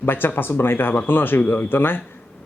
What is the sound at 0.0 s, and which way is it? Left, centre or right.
A man's voice, left.